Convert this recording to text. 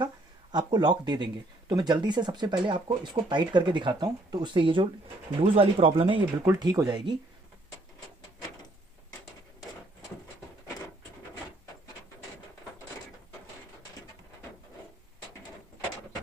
आपको लॉक दे देंगे। तो मैं जल्दी से सबसे पहले आपको इसको टाइट करके दिखाता हूँ, तो उससे ये जो लूज़ वाली प्रॉब्लम है ये बिल्कुल ठीक हो जाएगी।